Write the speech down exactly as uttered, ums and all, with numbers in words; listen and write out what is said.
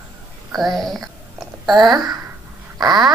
K A.